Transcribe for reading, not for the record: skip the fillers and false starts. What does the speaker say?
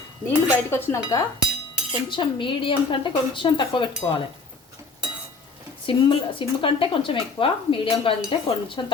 నీళ్ళు బయటకు వచ్చినాక కొంచెం మీడియం కంటే కొంచెం తక్కువ పెట్టుకోవాలి. సిమ్ కంటే కొంచెం ఎక్కువ, మీడియం కంటే కొంచెం.